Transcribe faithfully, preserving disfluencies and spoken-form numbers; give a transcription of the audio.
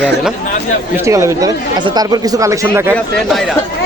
যাবে না মিষ্টি কালার ভিতরে। আচ্ছা, তারপর কিছু কালেকশন দেখান। আছে নাইরা।